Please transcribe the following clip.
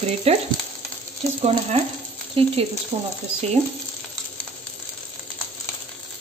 Grated. Just going to add 3 tablespoons of the same.